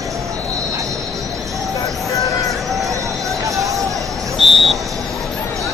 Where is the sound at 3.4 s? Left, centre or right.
Right.